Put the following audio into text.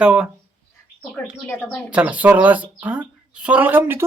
तवा. पकड ठेवली आता बाहेर. चला स्वराला, हा स्वराला काय म्हणते तू?